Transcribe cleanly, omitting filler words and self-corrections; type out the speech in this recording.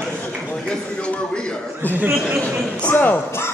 Well, I guess we know where we are. So.